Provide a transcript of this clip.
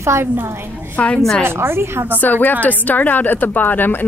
5'9". 5'9". So I already have a So we have to start out at the bottom and